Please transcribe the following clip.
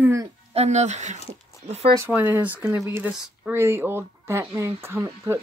The first one is going to be this really old Batman comic book.